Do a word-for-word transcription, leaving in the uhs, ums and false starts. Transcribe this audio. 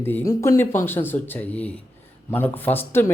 ఇంకొన్ని ఫంక్షన్స్ వచ్చాయి మనకు. ఫస్ట్.